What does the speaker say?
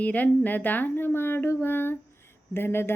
ನೀರನ್ನ ದಾನ ಮಾಡುವ, ಧನದ.